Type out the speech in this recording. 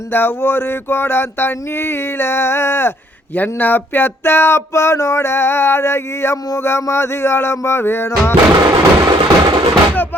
இந்த ஒரு குடம் தண்ணியில என்ன பெத்த அப்பனோட அழகிய முகம் அது அலம்ப வேணும்.